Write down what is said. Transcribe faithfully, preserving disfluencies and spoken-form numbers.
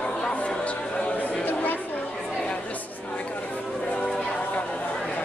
Ruffled. The ruffle. Yeah, this is not, I got it. I got it.